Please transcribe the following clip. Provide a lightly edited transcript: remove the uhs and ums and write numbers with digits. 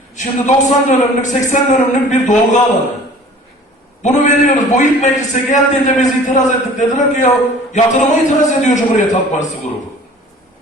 Şimdi 90 dönümlük, 80 dönümlük bir dolgu alanı. Bunu veriyoruz. Bu ilk meclise geldiğinde biz itiraz ettik. Dediler ki ya yatırıma itiraz ediyor Cumhuriyet Halk Partisi grubu.